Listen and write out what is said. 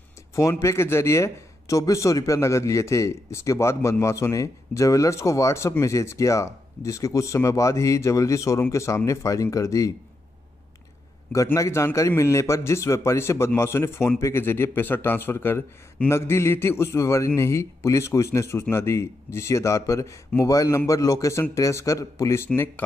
Phone पे के जरिए 2400 रुपया नकद लिए थे। इसके बाद बदमाशों ने ज्वेलर्स को व्हाट्सएप मैसेज किया, जिसके कुछ समय बाद ही ज्वेलरी शोरूम के सामने फायरिंग कर दी। घटना की जानकारी मिलने पर जिस व्यापारी से बदमाशों ने फोन पे के जरिए पैसा ट्रांसफर कर नकदी ली थी, उस व्यापारी ने ही पुलिस को इसने सूचना दी, जिसके आधार पर mobile number location trace कर पुलिस ने।